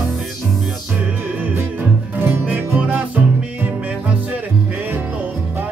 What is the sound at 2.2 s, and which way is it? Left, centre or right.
Music, right.